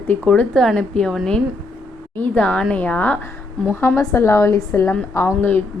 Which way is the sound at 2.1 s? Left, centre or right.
Centre.